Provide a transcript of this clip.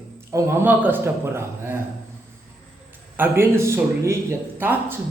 அவங்க அம்மா கஷ்டப்படுறாங்க அப்படின்னு சொல்லி எதாச்சும்.